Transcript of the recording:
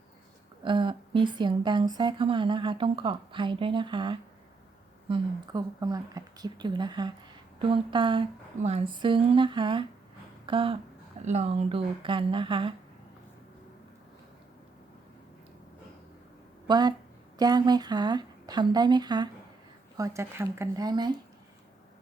มีเสียงดังแทรกเข้ามานะคะ ต้องขออภัยด้วยนะคะ ครูกำลังอัดคลิปอยู่นะคะ ดวงตาหวานซึ้งนะคะ ก็ลองดูกันนะคะ วาดยากไหมคะทำได้ไหมคะ พอจะทำกันได้ไหม?